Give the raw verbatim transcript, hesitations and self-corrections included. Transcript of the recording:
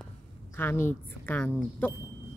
噛みつかんと。